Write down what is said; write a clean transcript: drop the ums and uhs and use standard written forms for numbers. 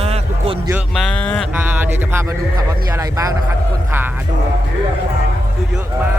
กทุกคนเยอะมากเดี๋ยวจะพามาดูค่ะว่ามีอะไรบ้างนะคะทุกคนขาดู คือเยอะมา